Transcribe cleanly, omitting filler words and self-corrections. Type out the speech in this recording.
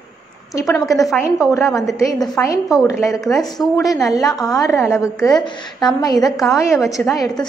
இப்போ நமக்கு இந்த ஃபைன் பவுடராக வந்துட்டு இந்த ஃபைன் பவுடரில் இருக்கிற சூடு நல்லா ஆறுற அளவுக்கு நம்ம இதை காய வச்சு தான் எடுத்து.